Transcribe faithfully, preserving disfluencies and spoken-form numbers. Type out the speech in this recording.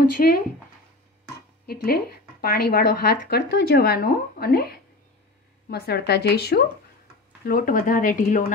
છે, એટલે પાણીવાળો હાથ કરતો જવાનો અને મસળતા જઈશું. લોટ વધારે ઢીલો.